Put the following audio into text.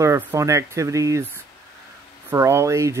Fun activities for all ages.